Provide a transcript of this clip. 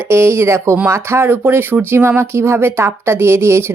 এই যে দেখো মাথার উপরে সূর্যি মামা কিভাবে তাপটা দিয়ে দিয়েছিল।